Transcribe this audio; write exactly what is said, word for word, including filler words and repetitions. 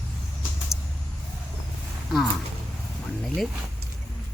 ആ മണ്ണിൽ.